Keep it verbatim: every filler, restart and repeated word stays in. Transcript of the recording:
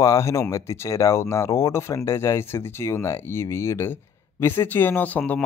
വാഹനവും എത്തിച്ചേരാവുന്ന റോഡ് ഫ്രണ്ടേജായി സ്ഥിതി ചെയ്യുന്ന ഈ വീട് വിസിറ്റ് ചെയ്യാനോ സ്വന്തം.